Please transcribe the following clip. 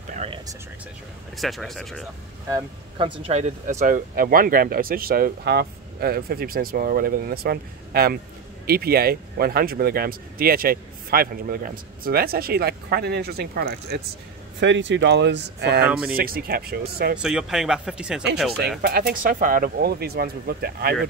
Barrier, etc., etc. Etc., etc. Concentrated, so a 1 gram dosage, so half, 50% smaller or whatever than this one. EPA 100 milligrams, DHA 500 milligrams. So that's actually like quite an interesting product. It's $32 and For how many? 60 capsules. So you're paying about 50 cents a pill there. Interesting, but I think so far out of all of these ones we've looked at, I would